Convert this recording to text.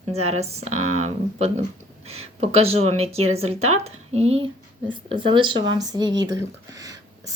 Зараз покажу вам, який результат, і залишу вам свій відгук.